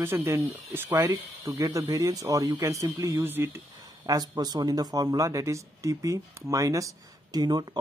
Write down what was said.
Then square it to get the variance, or you can simply use it as shown in the formula, that is TP minus T naught.